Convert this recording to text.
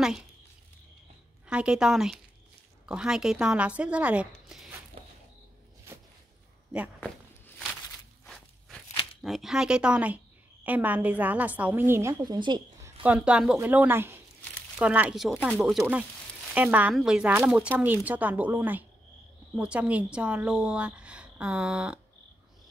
Này, hai cây to này, có hai cây to lá xếp rất là đẹp. Đây ạ. Đấy, hai cây to này em bán với giá là 60.000 nhé cô chú anh chị. Còn toàn bộ cái lô này, còn lại cái chỗ toàn bộ chỗ này em bán với giá là 100.000 cho toàn bộ lô này. 100.000 cho lô.